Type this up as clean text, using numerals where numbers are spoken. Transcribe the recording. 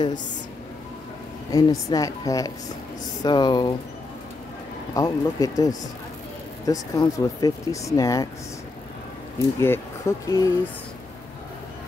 This in the snack packs. So, oh, look at this. This comes with 50 snacks. You get cookies.